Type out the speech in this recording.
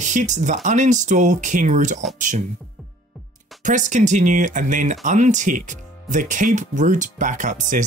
Hit the uninstall KingRoot option. Press continue and then untick the keep root backup